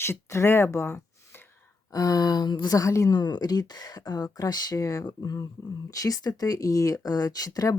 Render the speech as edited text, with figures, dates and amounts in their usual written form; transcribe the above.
Чи треба взагалі, ну, рід краще чистити, і чи треба.